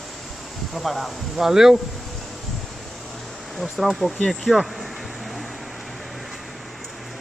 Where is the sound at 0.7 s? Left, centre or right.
Centre.